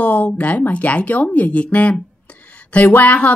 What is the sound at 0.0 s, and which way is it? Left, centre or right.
A woman's voice, left.